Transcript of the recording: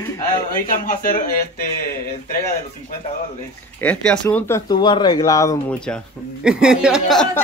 Ah, ahorita vamos a hacer entrega de los $50. Este asunto estuvo arreglado, mucha.